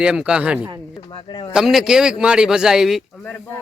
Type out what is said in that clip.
એમ કહાની. તમને કેવી મારી મજા આવી?